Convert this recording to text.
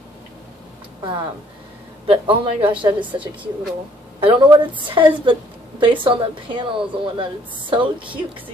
But oh my gosh, that is such a cute little, I don't know what it says, but based on the panels and whatnot, it's so cute because